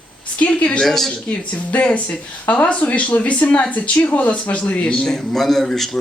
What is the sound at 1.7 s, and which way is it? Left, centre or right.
Speech, left.